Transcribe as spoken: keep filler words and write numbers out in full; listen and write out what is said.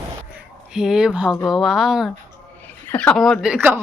হে ভগবান, আমাদের।